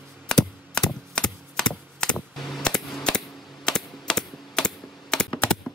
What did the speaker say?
(no speech)